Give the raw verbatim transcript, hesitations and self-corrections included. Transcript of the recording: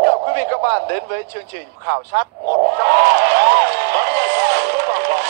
Chào quý vị các bạn đến với chương trình khảo sát một trăm. Và bây giờ chúng ta bước vào vòng.